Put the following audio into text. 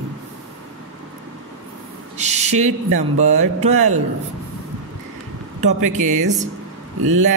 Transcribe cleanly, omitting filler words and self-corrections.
Sheet number 12. Topic is